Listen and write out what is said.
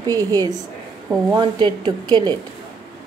Be his who wanted to kill it.